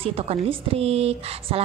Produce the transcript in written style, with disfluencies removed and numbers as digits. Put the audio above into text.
Token listrik, salah.